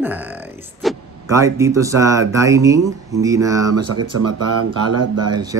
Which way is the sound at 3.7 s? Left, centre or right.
Right.